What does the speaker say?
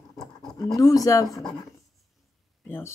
Nous avons, bien